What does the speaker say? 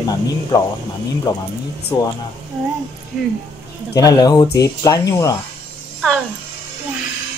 Mam mib nplaum, mam mib nplaum, mam mib txua no. Ces no lawv hu txiv plab nyuj los?